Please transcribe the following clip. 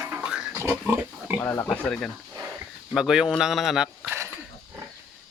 Malalakas na rin yan. Bago yung unang ng anak.